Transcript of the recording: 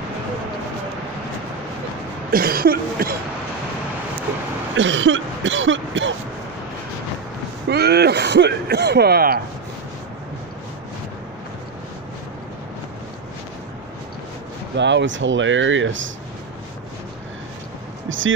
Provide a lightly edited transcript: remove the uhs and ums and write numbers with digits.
That was hilarious. You see